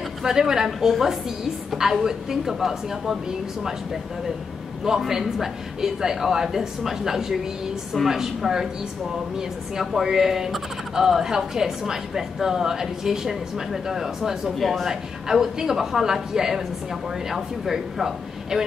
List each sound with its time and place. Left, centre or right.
0.2 s speech: centre
9.8 s speech: centre
14.6 s speech: centre
14.9 s speech: centre